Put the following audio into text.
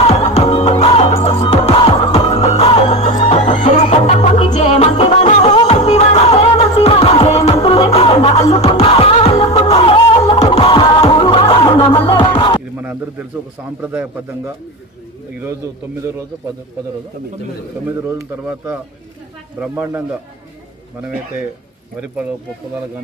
ఇది మన అందరికీ తెలుసు. ఒక సాంప్రదాయబద్ధంగా ఈరోజు 9వ రోజు 10వ రోజు 9 రోజుల తర్వాత బ్రహ్మాండంగా మనమైతే వరి పొలాలు కానీ.